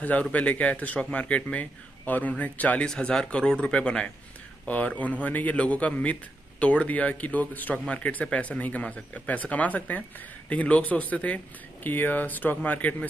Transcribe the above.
हज़ार रुपये लेके आए थे स्टॉक मार्केट में और उन्होंने 40,000 करोड़ रुपए बनाए। और उन्होंने ये लोगों का मिथ तोड़ दिया कि लोग स्टॉक मार्केट से पैसा नहीं कमा सकते, पैसा कमा सकते हैं, लेकिन लोग सोचते थे कि स्टॉक मार्केट में।